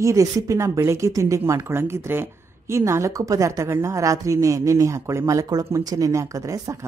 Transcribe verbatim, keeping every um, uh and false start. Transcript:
ಈ ರೆಸಿಪಿನ ಬೆಳಗ್ಗೆ ತಿಂಡಿಗೆ ಮಾಡ್ಕೊಳ್ಳೋಂಗಿದ್ರೆ ಈ ನಾಲ್ಕು ಪದಾರ್ಥಗಳನ್ನ ರಾತ್ರಿನೇ ನೆನೆ ಹಾಕೊಳ್ಳಿ. ಮಲ್ಕೊಳ್ಳೋಕೆ ಮುಂಚೆ ನೆನೆ ಹಾಕಿದ್ರೆ ಸಾಕು.